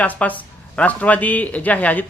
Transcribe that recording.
आसपास राष्ट्रवादी जे आहे अजित.